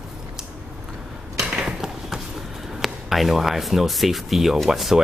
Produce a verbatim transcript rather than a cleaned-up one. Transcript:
I know I have no safety or whatsoever.